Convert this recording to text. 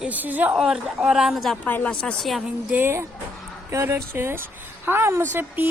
Sizə oranı da paylaşacağım indi. Görürsünüz. Hamısı.